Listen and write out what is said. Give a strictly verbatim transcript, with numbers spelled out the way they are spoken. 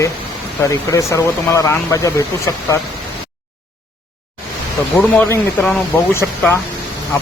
तर इकडे सर्व तुम्हाला रानभाज्या भेटू शकतात. तर गुड मॉर्निंग मित्रांनो, बघू शकता.